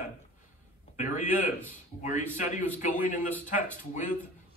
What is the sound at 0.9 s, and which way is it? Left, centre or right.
Speech, left.